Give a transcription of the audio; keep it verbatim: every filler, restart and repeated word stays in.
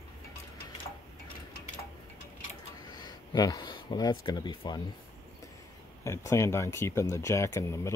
Uh, well, that's gonna be fun. I had planned on keeping the jack in the middle.